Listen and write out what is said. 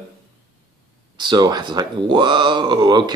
So I was like, whoa, okay.